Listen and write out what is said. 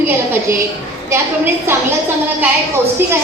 घ्यायला पाहिजे. त्याप्रमाणे चांगलं चांगलं काय पौष्टिक आहे.